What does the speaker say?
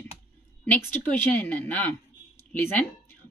Next question என்னன்னா, listen.